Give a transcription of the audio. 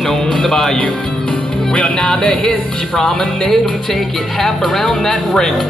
On the bayou. Well, now the heads you promenade 'em, take it half around that ring.